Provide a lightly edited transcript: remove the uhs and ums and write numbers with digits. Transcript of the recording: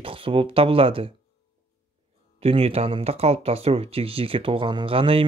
Ұйытқысы болып табылады. Дүниетанымды қалыптастыру тек жеке тұлғаның ғана.